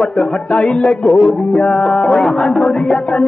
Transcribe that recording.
हटाइले गोरिया। अंजोरिया।